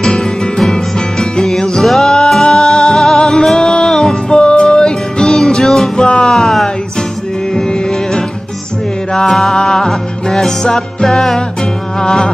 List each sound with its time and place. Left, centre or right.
0.0 s music: centre
6.2 s a sound: centre
9.1 s music: centre